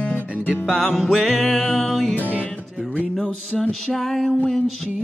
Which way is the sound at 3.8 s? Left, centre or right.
Centre.